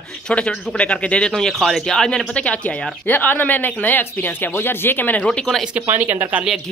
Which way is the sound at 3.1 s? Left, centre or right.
Left.